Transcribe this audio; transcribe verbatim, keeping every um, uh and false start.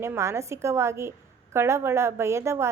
ಮಾನಸಿಕವಾಗಿ ಕಳವಳ, ಭಯದ.